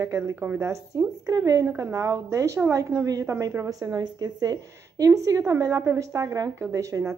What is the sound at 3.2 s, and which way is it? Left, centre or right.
A woman's voice, right.